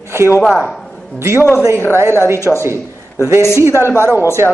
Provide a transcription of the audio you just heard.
Jehová, Dios de Israel, ha dicho así: decida al varón, o sea,